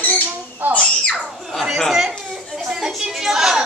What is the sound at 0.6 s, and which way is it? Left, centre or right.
Speech, right.